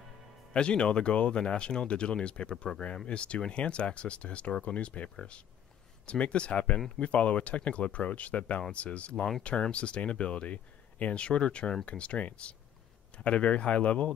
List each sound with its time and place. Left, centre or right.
0.5 s speech: left
9.1 s speech: centre
9.4 s speech: left